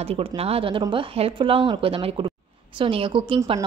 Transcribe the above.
மாதிரி கொடுத்தாங்க. அது வந்து ரொம்ப ஹெல்ப்ஃபுல்லாகவும் இருக்கும் இந்த மாதிரி கொடு. ஸோ நீங்கள் குக்கிங் பண்ண.